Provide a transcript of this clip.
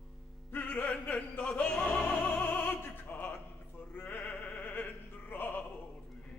Hur en enda dag kan förändra vårt liv.